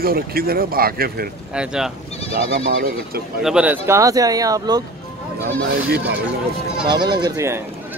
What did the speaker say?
तो रखी थे ना बहा के फिर। अच्छा। ज्यादा मालो। जबरदस्त। कहाँ से आए हैं आप लोग? हम आए जी बहावलनगर से। बहावलनगर से आए हैं।